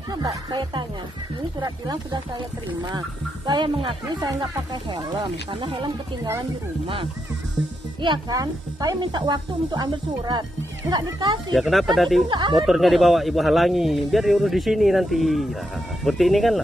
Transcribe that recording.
Coba saya tanya, ini surat tilang sudah saya terima. Saya mengakui saya nggak pakai helm karena helm ketinggalan di rumah. Iya kan? Saya minta waktu untuk ambil surat, nggak dikasih. Ya kenapa tadi Kan itu nggak adil. motornya dibawa Ibu halangi? Biar diurus di sini nanti. Nah, seperti ini kan.